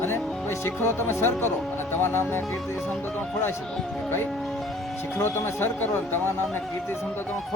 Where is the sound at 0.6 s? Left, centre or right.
Left.